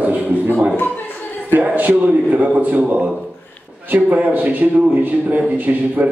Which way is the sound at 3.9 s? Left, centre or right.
Right.